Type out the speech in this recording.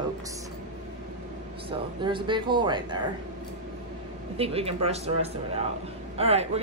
Folks. So there's a big hole right there. I think we can brush the rest of it out. All right, we're